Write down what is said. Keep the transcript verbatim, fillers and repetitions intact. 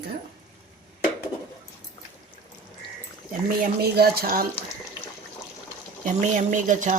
ఎమ్మి ఎమ్మీగా చాలా ఎమ్మి ఎమ్మీగా చాలా.